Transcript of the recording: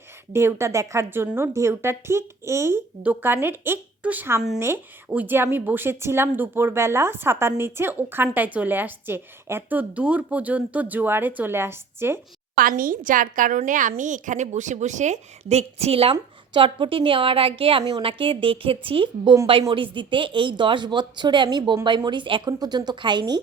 ঢেউটা দেখার জন্য। ঢেউটা ঠিক এই দোকানের একটু সামনে, ওই যে আমি বসেছিলাম দুপুরবেলা ছাতার নিচে, ওখানটায় চলে আসছে। এত দূর পর্যন্ত জোয়ারে চলে আসছে পানি, যার কারণে আমি এখানে বসে বসে দেখছিলাম। চটপটি নেওয়ার আগে আমি ওনাকে দেখেছি বোম্বাই মরিচ দিতে। এই 10 বছরে আমি বোম্বাই মরিচ এখন পর্যন্ত খাইনি।